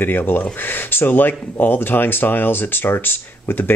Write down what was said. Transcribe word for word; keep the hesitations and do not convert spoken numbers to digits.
Video below. So like all the tying styles, it starts with the